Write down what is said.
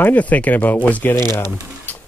Kind of thinking about was getting